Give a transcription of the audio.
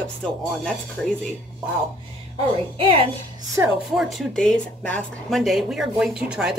Still on. That's crazy. Wow. All right. And so for today's Mask Monday, we are going to try the